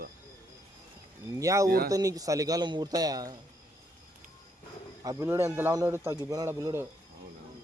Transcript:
ఇంకా ఊరితే నీకు చలికాలం ఊరుతాయా? ఆ పిల్లోడు ఎంతలా ఉన్నాడు, తగ్గిపోయినాడు ఆ పిల్లోడు. అవునా?